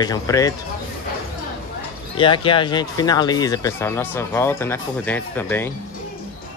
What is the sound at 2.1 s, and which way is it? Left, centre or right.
Speech, centre.